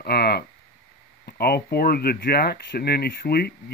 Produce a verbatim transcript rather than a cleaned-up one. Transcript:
Uh, all four of the jacks in any suite.